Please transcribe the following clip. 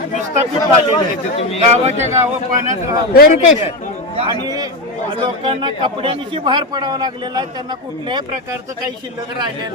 विस्थापित झालेले आहेत. गावाच्या गाव पाण्यात आणि लोकांना कपड्यानिशी बाहेर पडावं लागलेलं आहे. त्यांना कुठल्याही प्रकारचं काही शिल्लक राहिलेलं.